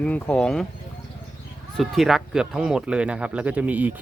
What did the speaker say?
ของ สุดที่รักเกือบทั้งหมดเลยนะครับ แล้วก็จะมี